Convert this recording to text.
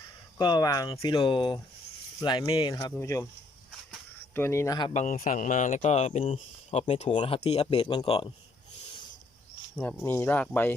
ก็วางฟิโล ลายเมฆนะครับคุณผู้ชม ตัวนี้นะครับบางสั่งมาแล้วก็เป็นออบในถุงนะครับ ที่อัปเดตวันก่อน นะครับมีรากใบ